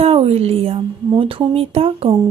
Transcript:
William, Madhumita.